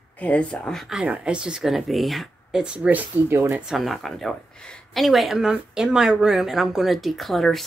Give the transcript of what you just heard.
Because I don't, it's just going to be, it's risky doing it, so I'm not going to do it. Anyway, I'm in my room and I'm going to declutter.